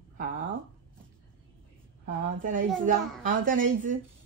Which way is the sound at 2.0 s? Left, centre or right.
Right.